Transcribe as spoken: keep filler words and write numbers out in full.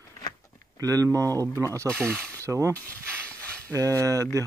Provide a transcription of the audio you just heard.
Bl-ilma u b'naqra sapun, sewwa. Di.